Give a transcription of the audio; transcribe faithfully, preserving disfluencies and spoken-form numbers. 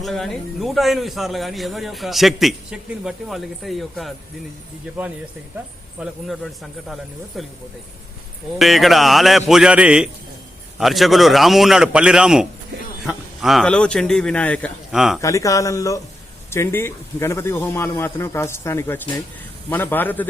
కానీ నూట ఎనిమిది సార్లు కానీ ఎవరి యొక్క శక్తి శక్తిని బట్టి వాళ్ళు గిట్ట ఈ యొక్క దీన్ని ఈ జపాన్ని చేస్తే గిట్ట వాళ్ళకు ఉన్నటువంటి సంకటాలన్నీ కూడా తొలగిపోతాయి. ఇక్కడ ఆలయ పూజారి అర్చకులు రాము ఉన్నాడు, పల్లి రాము. ఆ, కలో చండీ వినాయక. ఆ. కలికాలంలో చండీ గణపతి హోమాలు మాత్రమే ప్రాశస్తానికి వచ్చినాయి. మన భారతదేశ.